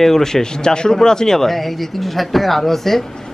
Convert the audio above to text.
এগুলো শেষ। 400-র উপর আছে নি আবার? হ্যাঁ, এই যে 360 টাকার আরো আছে।